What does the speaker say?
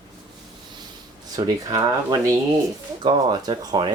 สวัสดีครับ วันนี้ก็จะขอแนะ